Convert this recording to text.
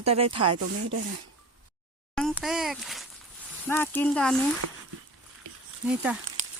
จะได้ถ่ายตรงนี้ด้วยนะ รังแตก น่ากินจานนี้ นี่จ้ะ